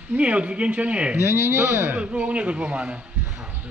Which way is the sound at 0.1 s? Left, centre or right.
Right.